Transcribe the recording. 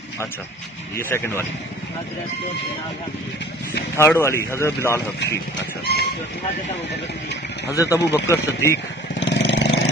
अच्छा, ये सेकंड वाली। थर्ड वाली हज़रत बिलाल हबशी। अच्छा, हज़रत अबू बकर सिद्दीक।